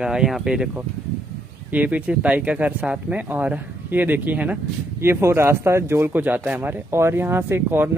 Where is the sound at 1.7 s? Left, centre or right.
Right.